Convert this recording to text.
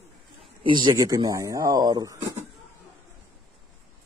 इस जगह पे मैं आया और।